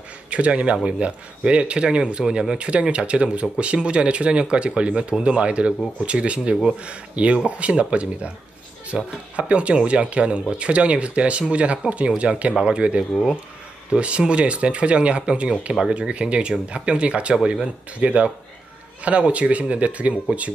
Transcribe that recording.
췌장염이 안 걸립니다. 왜 췌장염이 무서우냐면 췌장염 자체도 무섭고 심부전에 췌장염까지 걸리면 돈도 많이 들고 고치기도 힘들고 예후가 훨씬 나빠집니다. 그래서 합병증 오지 않게 하는 거, 췌장염 있을 때는 심부전 합병증이 오지 않게 막아줘야 되고 또 심부전 있을 때는 췌장염 합병증이 오게 막아주는 게 굉장히 중요합니다. 합병증이 같이 와버리면 두 개 다 하나 고치기도 힘든데 두 개 못 고치고.